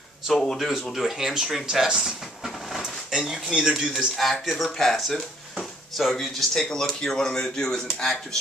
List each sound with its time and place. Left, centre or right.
0.3 s speech: centre
0.9 s speech: centre
2.8 s a sound: centre
3.8 s speech: centre
4.2 s speech: centre